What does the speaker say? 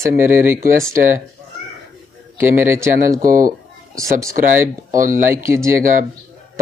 से मेरी रिक्वेस्ट है कि मेरे चैनल को सब्सक्राइब और लाइक कीजिएगा।